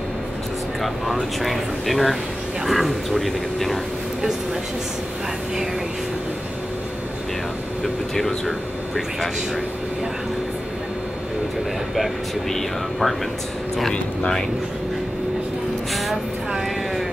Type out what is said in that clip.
Just got on the train for dinner. Yeah. So what do you think of dinner? It was delicious, but very filling. Yeah, the potatoes are pretty fatty, right? Yeah. We're gonna head back to the apartment. It's only 9. I'm tired.